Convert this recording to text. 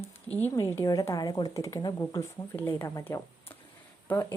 ഈ വീഡിയോയുടെ താഴെ കൊടുത്തിരിക്കുന്ന Google form fill ചെയ്താൽ മതിയാവും. ഇപ്പോൾ.